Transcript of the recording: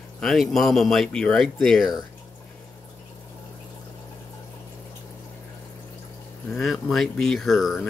I think Mama might be right there. That might be her, and